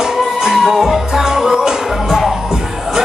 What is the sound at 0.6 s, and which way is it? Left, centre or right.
Music, centre.